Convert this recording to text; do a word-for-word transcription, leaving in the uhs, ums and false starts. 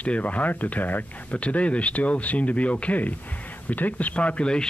Day of a heart attack, but today they still seem to be okay. We take this population.